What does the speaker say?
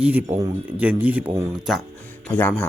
20 องค์ เย็น 20 องค์ จะพยายามหา